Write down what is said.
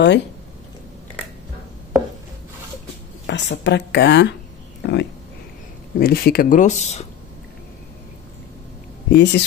Olha. Passa pra cá. Olha. Ele fica grosso. E esses